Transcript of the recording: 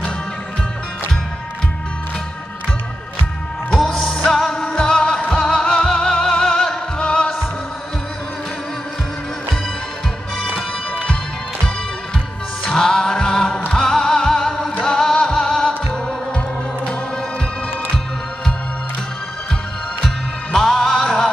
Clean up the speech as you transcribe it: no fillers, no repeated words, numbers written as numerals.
못 산다 할 것을 사랑한다고.